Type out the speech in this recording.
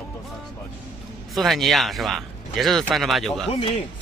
斯坦尼亚是吧？也是38、9个。昆明。